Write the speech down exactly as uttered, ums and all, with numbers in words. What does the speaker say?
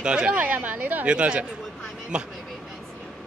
多謝。你都係啊嘛？你都係。要多謝。會派咩唔係。福利俾 fans 啊？